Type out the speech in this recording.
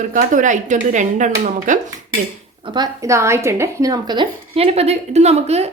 ചേർക്കാത്ത ഒരു ഐറ്റം ഇത് രണ്ടെണ്ണം നമുക്ക്. അപ്പോൾ ഇതായിട്ടുണ്ട്. ഇനി നമുക്കത് ഞാനിപ്പോൾ ഇത് നമുക്ക്.